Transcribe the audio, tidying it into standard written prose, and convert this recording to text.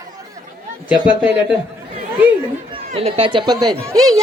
ಚಪ್ಪಲ್ ತಾಯಿಲ್ಲ. ಇಲ್ಲ ತಾ, ಚಪ್ಪಲ್ ತಾಯಿ.